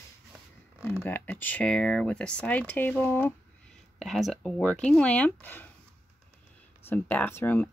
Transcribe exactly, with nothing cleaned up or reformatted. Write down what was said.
I've got a chair with a side table that has a working lamp, some bathroom